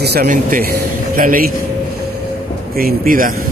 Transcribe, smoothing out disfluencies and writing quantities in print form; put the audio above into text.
Precisamente la ley que impida.